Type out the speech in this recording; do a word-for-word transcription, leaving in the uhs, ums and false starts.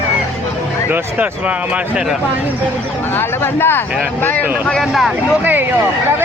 Dos dos mga kamaster. Oh. Mga labanda. Ayan, Walang bayan na maganda. Okay, oh.